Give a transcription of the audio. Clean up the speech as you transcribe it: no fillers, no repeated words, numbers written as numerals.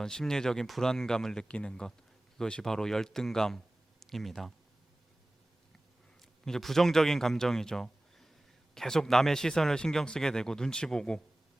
심리적인 불안감을 느끼는 것, 그것이 바로 열등감입니다. 이제 부정적인 감정이죠. 계속 남의 시선을 신경 쓰게 되고 눈치 보고.